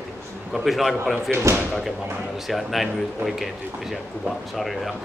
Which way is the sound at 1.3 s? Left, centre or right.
Right.